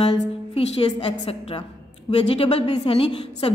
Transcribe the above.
Fishes etcetera. Vegetable peels यानी।